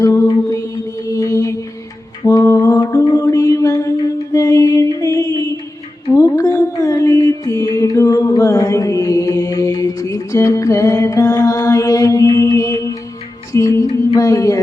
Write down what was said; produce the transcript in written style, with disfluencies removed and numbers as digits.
ரூபிணியே, ஓடோடி வந்த என்னை ஊக்கமளி தேடுவாயே. ஸ்ரீசக்கர நாயகியே, சின்மய.